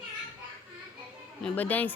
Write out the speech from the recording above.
ને બધાય.